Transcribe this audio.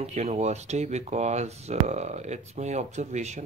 University because it's my observation.